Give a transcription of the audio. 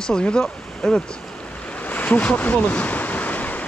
Lazım ya da evet. Çok farklı balık.